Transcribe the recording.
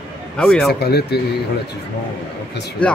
Ah oui, sa palette est relativement impressionnante.